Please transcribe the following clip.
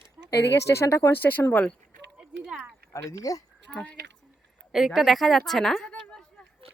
এদিকে স্টেশনটা কোন স্টেশন বল? আর এদিকে? এদিকটা দেখা যাচ্ছে না।